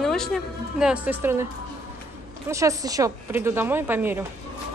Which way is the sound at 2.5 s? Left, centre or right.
Centre.